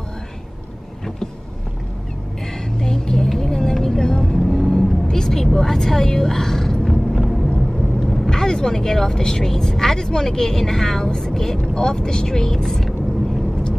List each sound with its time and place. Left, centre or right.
2.8 s vehicle: centre
8.3 s speech: left
12.6 s vehicle: centre